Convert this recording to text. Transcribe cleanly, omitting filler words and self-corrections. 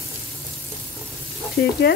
ठीक है।